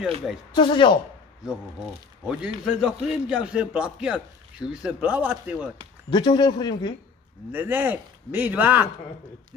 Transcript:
Měl být. Co se dělo? No, hodili se do Chrudimky, já jsem plavky a šli jsem plavat, ty vole. Kdo tě hodil do Chrudimky? Ne, ne, my dva.